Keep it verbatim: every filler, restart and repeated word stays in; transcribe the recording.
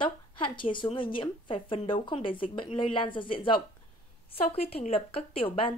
Tốc, hạn chế số người nhiễm, phải phấn đấu không để dịch bệnh lây lan ra diện rộng. Sau khi thành lập các tiểu ban.